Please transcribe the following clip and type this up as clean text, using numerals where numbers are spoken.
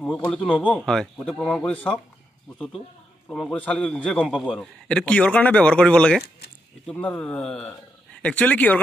মই ক'লেতো নহ'ব। গোটেই প্ৰমাণ কৰি চাওক বস্তুটো, প্ৰমাণ কৰি চালে নিজে গম পাব আৰু। এইটো কিহৰ কাৰণে ব্যৱহাৰ কৰিব লাগে? এইটো আপোনাৰ একচুৱেলি কিহৰ?